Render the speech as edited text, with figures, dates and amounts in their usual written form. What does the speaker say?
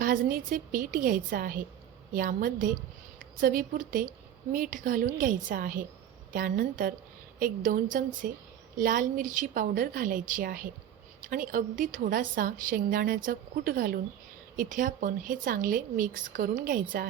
भाजणीचे पीठ घ्यायचं आहे. यामध्ये चवीपुरते मीठ घालून घ्यायचं आहे. त्यानंतर 1-2 चमचे लाल मिरची पावडर घालायची आहे आणि अगदी थोडासा शेंगदाण्याचा कूट घालून इथे आपण हे चांगले मिक्स करून घ्यायचं आहे.